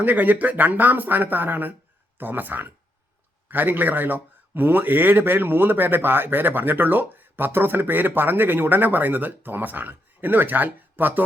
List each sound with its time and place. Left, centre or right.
0.0 s speech: right